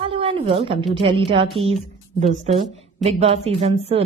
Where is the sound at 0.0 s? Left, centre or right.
Right.